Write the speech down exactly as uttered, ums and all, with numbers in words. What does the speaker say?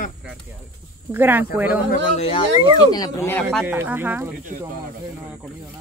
Gran cuero. Cuando ya le quiten la primera pata. Ajá.